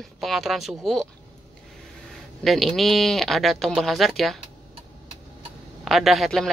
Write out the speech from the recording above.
Pengaturan suhu. Dan ini ada tombol hazard ya. Ada headlamp.